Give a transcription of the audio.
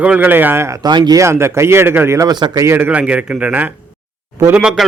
தகவல்களை தாங்கிய அந்த கையேடுகள், இலவச கையேடுகள் அங்கே இருக்கின்றன. பொதுமக்கள்.